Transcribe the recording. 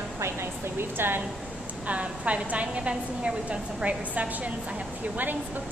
Quite nicely. We've done private dining events in here. We've done some great receptions. I have a few weddings booked.